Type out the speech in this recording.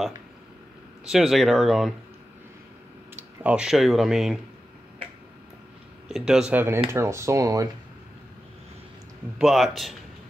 As soon as I get argon, I'll show you what I mean. It does have an internal solenoid, but